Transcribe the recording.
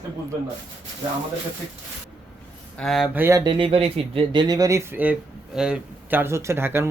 বুঝবেন না যে আমাদের কাছে। ভাইয়া, ডেলিভারি ফি, ডেলিভারি চার্জ হচ্ছে ঢাকার।